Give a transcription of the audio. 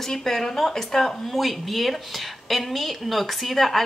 Sí, pero no, está muy bien. En mí no oxida.